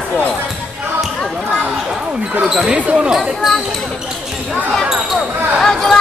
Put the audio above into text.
Un incoraggiamento o no?